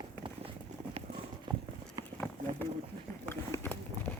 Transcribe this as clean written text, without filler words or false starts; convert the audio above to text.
Я бы его чуть-чуть подопустил.